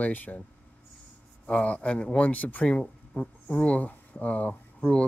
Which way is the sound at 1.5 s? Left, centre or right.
Left.